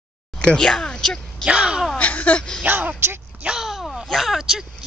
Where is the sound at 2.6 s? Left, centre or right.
Right.